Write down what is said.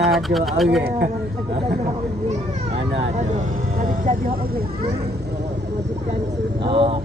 Ado ore. Mano ado. Kalu jadi hok ore, majikan suruh.